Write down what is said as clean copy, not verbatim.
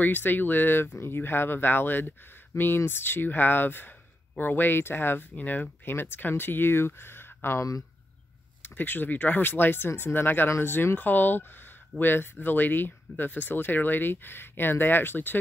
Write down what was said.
Where you say you live, you have a valid means to have, or a way to have, you know, payments come to you, pictures of your driver's license. And then I got on a Zoom call with the lady, the facilitator lady, and they actually took